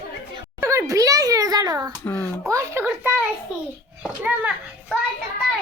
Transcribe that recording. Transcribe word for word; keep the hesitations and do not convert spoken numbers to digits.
বিরাট জানো, কষ্ট করে তাড়াইছি না মা।